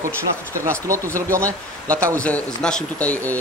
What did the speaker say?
Około 13-14 lotów zrobione, latały z naszym tutaj